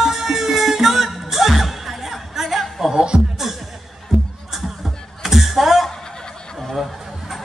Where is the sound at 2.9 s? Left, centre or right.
Right.